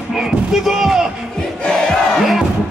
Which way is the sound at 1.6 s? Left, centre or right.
Centre.